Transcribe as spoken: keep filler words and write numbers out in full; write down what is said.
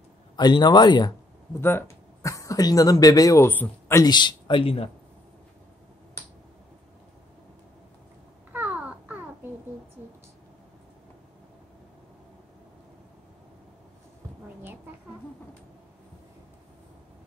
Alina var ya. Bu da Alina'nın bebeği olsun. Aliş, Alina. Aa, aa bebecik. Buraya daha.